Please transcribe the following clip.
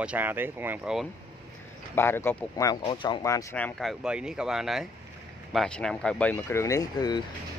រចាទេពុកម៉ែបងប្អូន។ បាទ ឬក៏ពុកម៉ែបងប្អូនចង់បានឆ្នាំ93នេះក៏បានដែរ។ បាទ ឆ្នាំ93មួយគ្រឿងនេះគឺ